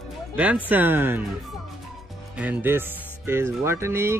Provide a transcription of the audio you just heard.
Benson. And this is Watani.